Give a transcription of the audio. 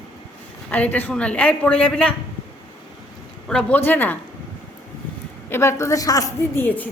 আর এটা সোনালি। এই পড়ে যাবি না, ওরা বোঝে না। এবার তোদের শাস্তি দিয়েছি।